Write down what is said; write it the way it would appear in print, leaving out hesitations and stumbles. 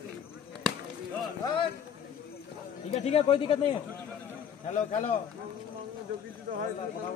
ठीक है, कोई दिक्कत नहीं है। খেলো খেলো।